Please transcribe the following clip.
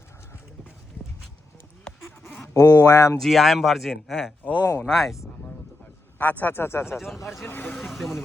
OMG, I am virgin. হ্যাঁ, ও nice. আচ্ছা আচ্ছা আচ্ছা আচ্ছা। যেমন ভার্জিন, ঠিক তেমনই।